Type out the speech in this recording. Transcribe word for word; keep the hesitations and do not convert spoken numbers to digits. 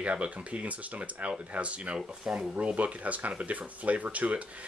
We have a competing system. It's out. It has, you know, a formal rule book. It has kind of a different flavor to it.